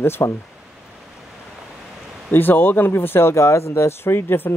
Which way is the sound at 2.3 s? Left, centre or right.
Left.